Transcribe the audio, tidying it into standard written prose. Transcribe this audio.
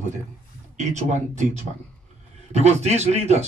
With it. Each one teach one. Because these leaders